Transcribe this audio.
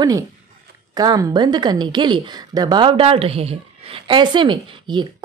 उन्हें काम बंद करने के लिए दबाव डाल रहे हैं। ऐसे में ये।